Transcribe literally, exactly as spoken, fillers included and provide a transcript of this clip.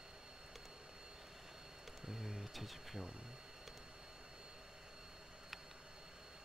Et T G P.